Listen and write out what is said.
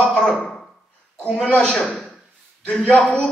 Корып, күңел ачып, дөнья куып.